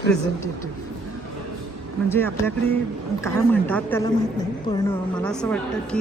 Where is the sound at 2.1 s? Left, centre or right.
Centre.